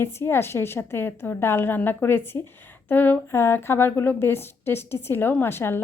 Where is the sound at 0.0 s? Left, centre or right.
Left.